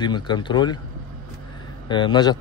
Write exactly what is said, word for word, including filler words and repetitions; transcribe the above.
Климат контроль. Мына.